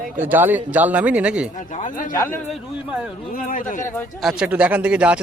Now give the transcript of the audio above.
জাল জাল নামিনি নাকি? আচ্ছা, একটু দেখান দেখি যা আছে।